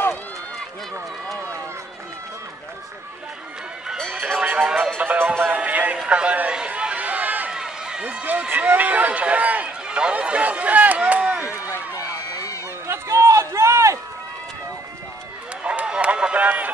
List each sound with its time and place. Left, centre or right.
4.4 s music: centre
4.9 s music: right
6.0 s run: centre
7.5 s run: centre
8.0 s speech: right
12.1 s run: left
12.8 s run: right
15.6 s run: right